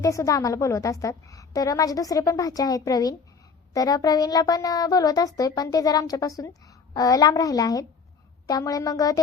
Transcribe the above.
ते सुद्धा आम्हाला बोलवत असतात. तर माझे दुसरे पण भाचे आहेत प्रवीण, तर प्रवीणला पण बोलवत असतोय, पण ते जर आमच्यापासून लांब राहिलं आहेत, त्यामुळे मग ते.